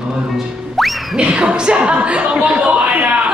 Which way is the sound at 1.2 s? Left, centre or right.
Right.